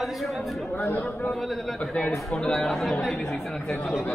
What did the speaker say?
പ്രത്യേക ഡിസ്കൗണ്ട് കാര്യങ്ങളൊക്കെ നോക്കിയിട്ട് സീസൺ അനുസരിച്ച് കൊടുക്കും.